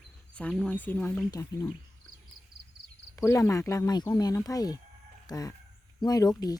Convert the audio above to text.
สามหน่วยสี่หน่วยเบิ่งจ้าพี่น้อง ผลหมากรากไม้ของแม่ลำไพ กะ หน่วยดกดี